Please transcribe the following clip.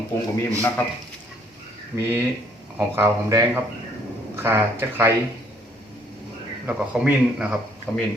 ปรุงก็มีนะครับ มีหอมขาวหอมแดงครับ ข่าจะไคร้ แล้วก็ขมิ้นนะครับ ขมิ้น